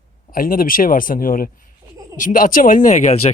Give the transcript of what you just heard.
Alina da bir şey var sanıyor oraya. Şimdi atacağım, Alina'ya gelecek.